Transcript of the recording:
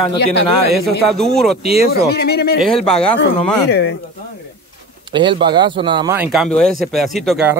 No tiene nada, eso está duro, tieso. Mire, mire, mire. Es el bagazo nomás. Mire, es el bagazo nada más. En cambio, ese pedacito que agarraron.